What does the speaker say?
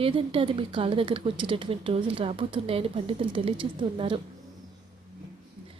ఏదంటే అది మీ కాళ్ళ దగ్గరకు వచ్చేటటువంటి రోజులు రాబోతున్నాయని పండితులు తెలియజేస్తున్నారు.